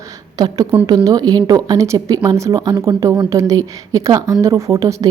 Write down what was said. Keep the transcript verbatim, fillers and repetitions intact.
తట్టుకుంటుందో ఏంటో అని చెప్పి మనసులో అనుకుంటూ ఉంటుంది. ఇక అందరూ ఫొటోస్.